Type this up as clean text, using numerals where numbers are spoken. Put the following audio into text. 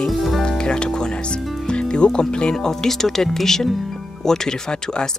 Keratoconus. They will complain of distorted vision, what we refer to as